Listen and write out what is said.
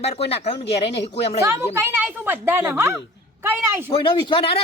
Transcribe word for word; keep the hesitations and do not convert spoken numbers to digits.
બાર કોઈ નાખાયું ને ઘેરે નહીં કોઈ હમણાં. તો હું કઈ આવીશું બધાને, હો, કઈ આવીશું. કોઈનો વિશ્વાસ ના.